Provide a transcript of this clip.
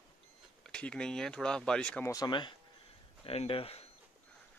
ठीक नहीं है, थोड़ा बारिश का मौसम है। एंड।